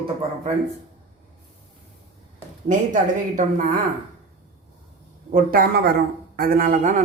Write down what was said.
ஊற்ற போகிறோம் ஃப்ரெண்ட்ஸ். நெய் தடவிக்கிட்டோம்னா ஒட்டாமல் வரும். அதனால தான் நான்.